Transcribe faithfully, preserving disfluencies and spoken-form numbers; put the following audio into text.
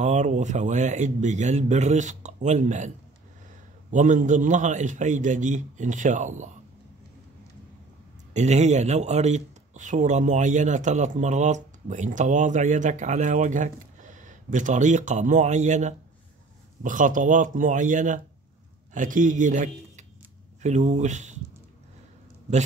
وفوائد بجلب الرزق والمال، ومن ضمنها الفايدة دي إن شاء الله، اللي هي لو قريت صورة معينة ثلاث مرات وإنت واضع يدك على وجهك بطريقة معينة بخطوات معينة هتيجي لك فلوس. بس.